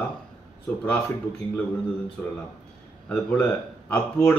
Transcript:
So profit புக்கிங்கில் விழுந்ததுன்னு சொல்லலாம். அதுபோல் upward.